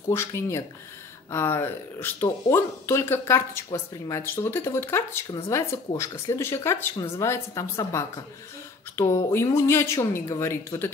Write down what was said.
Кошкой нет. Что он только карточку воспринимает, что вот эта вот карточка называется кошка, следующая карточка называется там собака, что ему ни о чем не говорит. Вот.